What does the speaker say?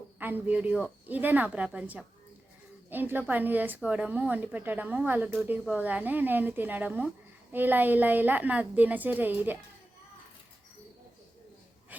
And video, ఇదే నా ప్రపంచం. ఇంట్లో పని చేసుకోవడము, వండి పెట్టడము, వాళ్ళు డ్యూటీకి పోగానే నేను తినడము, ఇలా ఇలా ఇలా నా దినచర్య ఇదే.